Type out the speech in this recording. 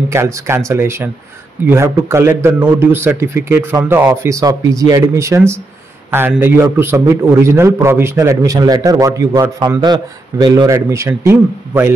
Cancellation. You have to collect the no dues certificate from the office of PG admissions, and you have to submit original provisional admission letter what you got from the Vellore admission team while